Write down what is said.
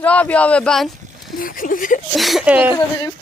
Rabia ve ben.